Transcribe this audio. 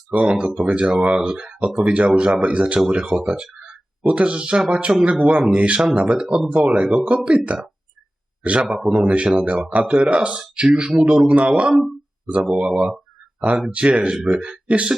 Skąd, odpowiedziały żaby i zaczęły rechotać. Bo też żaba ciągle była mniejsza nawet od wolego kopyta. Żaba ponownie się nadęła. A teraz? Czy już mu dorównałam? Zawołała. A gdzieżby? Jeszcze